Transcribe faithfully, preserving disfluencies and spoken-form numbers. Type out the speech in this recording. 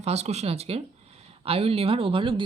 First question আজকের, I will never overlook.